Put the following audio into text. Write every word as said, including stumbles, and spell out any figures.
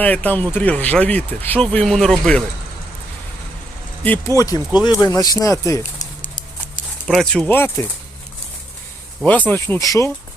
Там внутрі ржавіти, що б ви йому не робили. І потім, коли ви почнете працювати, вас почнуть що?